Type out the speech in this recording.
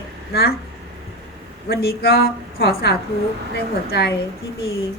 นะ วันนี้ก็ขอสาธุในหัวใจที่มี